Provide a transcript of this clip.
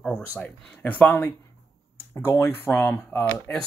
Oversight. And finally, going from S.